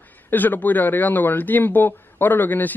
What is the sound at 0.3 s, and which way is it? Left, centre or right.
A man's voice, left.